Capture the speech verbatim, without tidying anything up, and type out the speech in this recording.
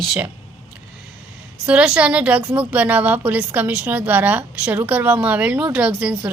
છે. સુરત શહેરને ડ્રગ્સ મુક્ત બનાવવા પોલીસ કમિશનર દ્વારા શરૂ કરવામાં આવેલ નો ડ્રગ્સ ઇન સુરત.